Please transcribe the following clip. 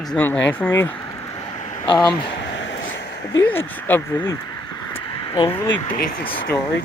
Didn't land for me. I think it's a really overly basic story.